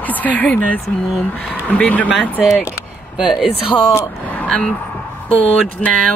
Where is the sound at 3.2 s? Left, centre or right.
Centre.